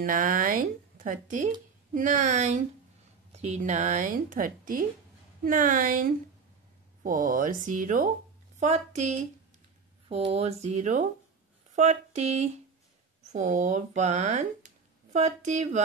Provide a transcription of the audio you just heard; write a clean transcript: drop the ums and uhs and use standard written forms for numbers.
9 39, 3 9 39, 4 0 40, 4 0 40, 4 1 41.